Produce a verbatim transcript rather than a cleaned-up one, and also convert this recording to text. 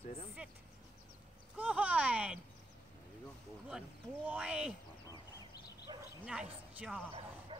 Sit him. Sit. Good. There you go. Go Good boy. Nice job.